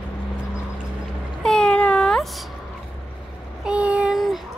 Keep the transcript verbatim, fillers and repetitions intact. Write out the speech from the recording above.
Thanos. And